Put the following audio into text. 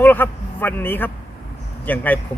เอาละครับวันนี้ครับ ยังไงผม